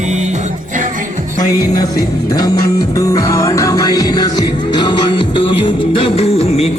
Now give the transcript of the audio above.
మైన సిద్ధమంటూ, ప్రాణమైన సిద్ధమంటూ యుద్ధ భూమి.